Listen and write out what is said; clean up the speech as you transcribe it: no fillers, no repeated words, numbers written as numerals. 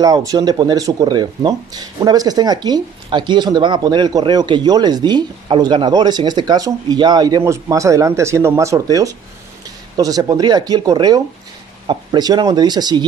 La opción de poner su correo, ¿no? Una vez que estén aquí, aquí es donde van a poner el correo que yo les di a los ganadores en este caso, y ya iremos más adelante haciendo más sorteos. Entonces se pondría aquí el correo, presionan donde dice siguiente.